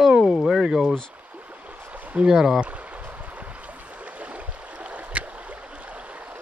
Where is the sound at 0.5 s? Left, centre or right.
Centre.